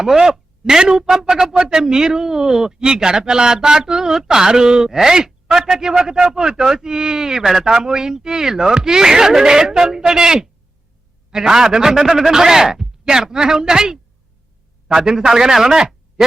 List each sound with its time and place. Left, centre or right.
0.0 s speech: centre